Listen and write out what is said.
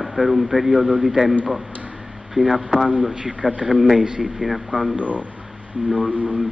Per un periodo di tempo, fino a quando, circa 3 mesi, fino a quando non